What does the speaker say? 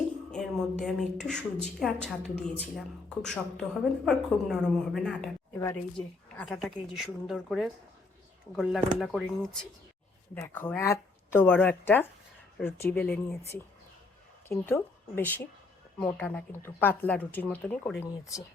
এর মধ্যে আমি একটু সুজি আর ছাতু দিয়েছিলাম। খুব শক্ত হবে না, আবার খুব নরম হবে না আটা। এবার এই যে আটাটাকে এই যে সুন্দর করে গোল্লা গোল্লা করে নিয়েছি। দেখো এত বড় একটা রুটি বেলে নিয়েছি, কিন্তু বেশি মোটা না, কিন্তু পাতলা রুটির মতনই করে নিয়েছি।